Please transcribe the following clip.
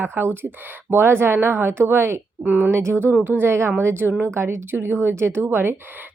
রাখা উচিত। বলা যায় না, হয়তো বা মানে যেহেতু নতুন জায়গা আমাদের জন্য গাড়ির চুরি হয়ে যেতেও পারে।